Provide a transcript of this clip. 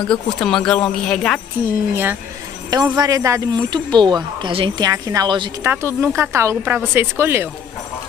Manga curta, manga longa e regatinha. É uma variedade muito boa que a gente tem aqui na loja, que tá tudo no catálogo pra você escolher.